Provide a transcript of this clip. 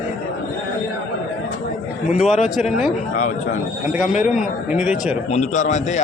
ముందు వారం వచ్చారండి? వచ్చామండి. ఎంతకు అమ్మారు? ఎన్ని తెచ్చారు? ముందు వారం అయితే.